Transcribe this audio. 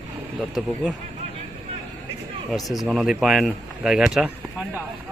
Duttapukur versus Ganadipayan Gaighata.